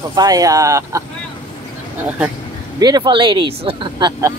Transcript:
Papaya. Beautiful ladies.